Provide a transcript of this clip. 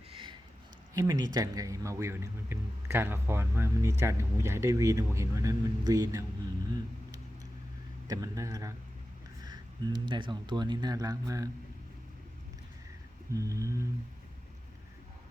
ไอ้มณีจันทร์กับไอ้มาเวลเนี่ยมันเป็นการละครมากมณีจันทร์เนี่ยโหอยากให้ได้วีนนะผมเห็นวันนั้นมันวีนนะ แต่มันน่ารัก แต่สองตัวนี้น่ารักมาก